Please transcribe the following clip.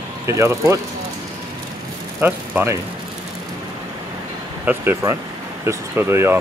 Get your other foot. That's funny. That's different. This is for the